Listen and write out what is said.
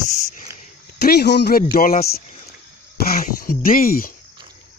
$300 per day.